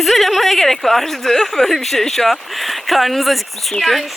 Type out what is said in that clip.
Güzel ama ne gerek vardı böyle bir şey şu an. Karnımız acıktı çünkü. Yani.